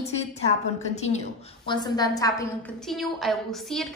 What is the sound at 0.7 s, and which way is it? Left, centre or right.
A woman's voice, left.